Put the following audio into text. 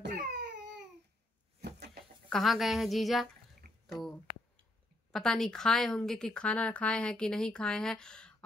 कहाँ गए हैं जीजा, तो पता नहीं खाए होंगे कि खाना खाए हैं कि नहीं खाए हैं।